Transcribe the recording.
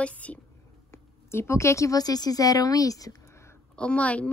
E por que que vocês fizeram isso? Ô mãe,